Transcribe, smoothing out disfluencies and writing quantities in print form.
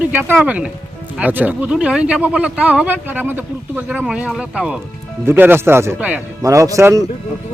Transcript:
যেতে হবে না। আর যদি বুধুডি হয়ে যাবো বলে তাও হবে, আর আমাদের কুরুত্তুকা গ্রাম হয়ে আনলে তাও হবে। দুটো রাস্তা আছে। দুটাই আছে। মানে অপশান।